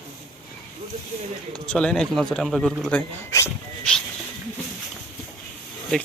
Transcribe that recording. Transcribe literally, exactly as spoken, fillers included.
তো চলেন এক নজরে আমরা গরুগুলো দেখি।